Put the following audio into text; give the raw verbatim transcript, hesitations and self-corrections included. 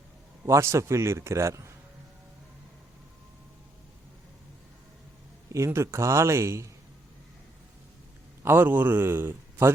வாட்ஸ்அப்பில் இருக்கிறார். இன்று காலை அவர் ஒரு.